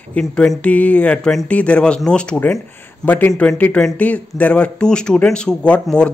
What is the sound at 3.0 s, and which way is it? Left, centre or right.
A man's voice, left.